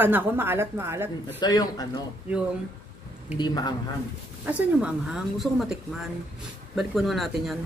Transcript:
Ano ako, maalat, maalat. Ito yung ano, Yung, hindi maanghang. Asan yung maanghang? Gusto ko matikman. Balik ko naman natin yan.